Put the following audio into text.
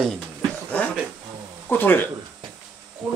いんだよね。これ取れる。これ。